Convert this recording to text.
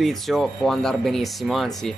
Giudizio può andare benissimo, anzi.